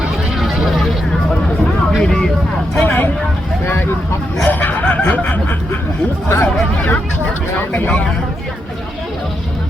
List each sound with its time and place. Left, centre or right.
0.3 s a sound: centre
2.0 s vehicle: centre
2.7 s speech: left
4.4 s speech: left
6.2 s speech: left
7.7 s speech: left